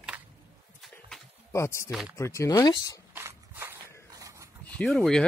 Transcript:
But still pretty nice. Here we